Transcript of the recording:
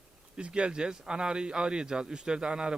Biz geleceğiz, ana arıyı arayacağız. Üstlerde ana arı.